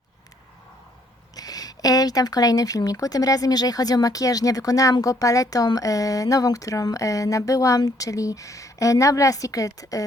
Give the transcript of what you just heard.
Witam w kolejnym filmiku. Tym razem, jeżeli chodzi o makijaż dnia, wykonałam go paletą nową, którą nabyłam, czyli Nabla Secret.